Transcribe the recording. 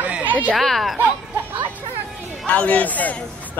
Good job. Alice.